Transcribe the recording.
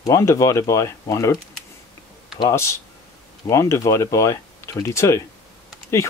1 divided by 100 plus 1 divided by 22 equals.